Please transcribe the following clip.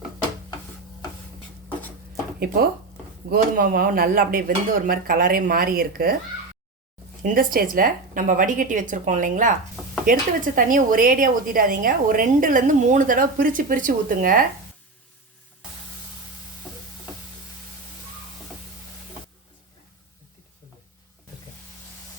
இப்போது கோதுமை மாவு நல்லா அப்படியே வெந்து ஒரு மாதிரி கலரே மாறி இருக்குது. இந்த ஸ்டேஜில் நம்ம வடிகட்டி வச்சுருக்கோம் இல்லைங்களா, எடுத்து வச்ச தண்ணியை ஒரேடியாக ஊற்றிடாதீங்க. ஒரு 2லேருந்து 3 தடவை பிரித்து பிரித்து ஊற்றுங்க.